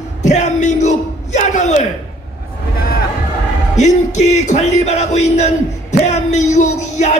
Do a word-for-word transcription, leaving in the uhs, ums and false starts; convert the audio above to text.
대한민국 야당을, 인기 관리만 하고 있는 대한민국 야당.